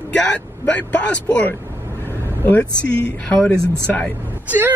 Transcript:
Got my passport. Let's see how it is inside.